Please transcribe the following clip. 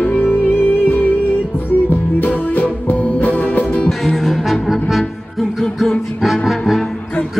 Kum, kum, kum.